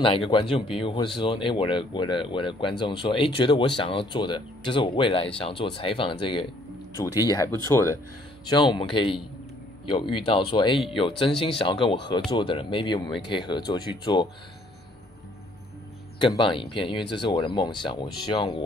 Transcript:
哪一个观众朋友，或者是说，我的观众说，觉得我想要做的，就是我未来想要做采访的这个主题也还不错的，希望我们可以有遇到说，有真心想要跟我合作的人，maybe 我们可以合作去做更棒的影片，因为这是我的梦想，我希望我。